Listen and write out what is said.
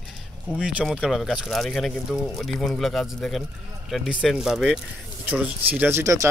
খুবই চমৎকারভাবে কাজ করে। আর এখানে কিন্তু রিবনগুলো কাজ দেখেন, এটা ডিসেন্টভাবে ছোটো ছিটা ছিটা।